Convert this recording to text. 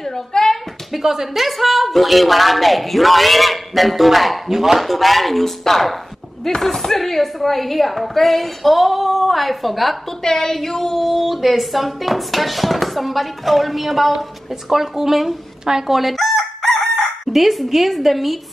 Okay? Because in this house, you eat what I make. You don't eat it, then too bad. You go to bed and you starve. This is serious right here, okay? Oh, I forgot to tell you, there's something special somebody told me about. It's called cumin. I call it. This gives the meat